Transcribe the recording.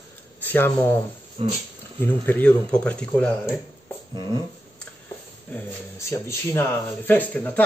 Siamo in un periodo un po' particolare. Si avvicina le feste, Natale.